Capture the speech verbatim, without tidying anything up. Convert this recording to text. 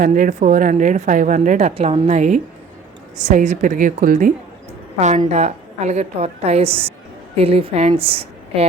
Hundred, four hundred, five hundred అట్లా ఉన్నాయి size పెరిగే కొలది. పాండా, అలాగే టార్టాయిస్, ఎలిఫెంట్స్.